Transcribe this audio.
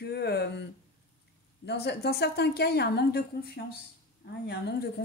Que dans certains cas, il y a un manque de confiance. Hein, il y a un manque de confiance.